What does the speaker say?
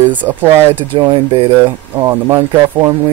Is apply to join beta on the Minecraft forum.